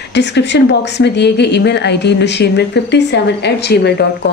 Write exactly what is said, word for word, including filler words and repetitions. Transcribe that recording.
Description box में दिए गए email I D Nausheen Virk fifty seven at Gmail dot com.